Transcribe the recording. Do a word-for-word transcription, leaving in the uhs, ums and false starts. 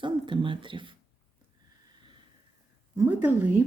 Сантиметрів. Ми дали.